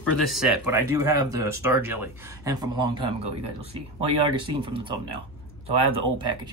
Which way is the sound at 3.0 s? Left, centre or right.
Right.